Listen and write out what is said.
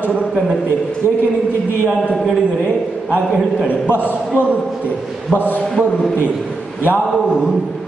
ಚುರುಕನ್ನತ್ತೆ. ಏಕೆ ನಿಂತಿದ್ದೀಯಾ ಅಂತ ಕೇಳಿದರೆ ಆಕೆ ಹೇಳ್ತಾಳೆ, ಬಸ್ ಬರುತ್ತೆ, ಬಸ್ ಬರುತ್ತೆ. ಯಾವ ಊರು?